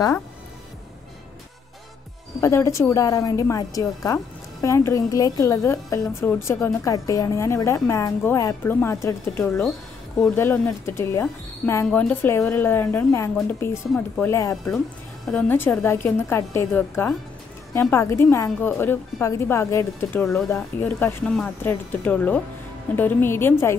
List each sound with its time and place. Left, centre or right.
2.4 s a woman's voice: centre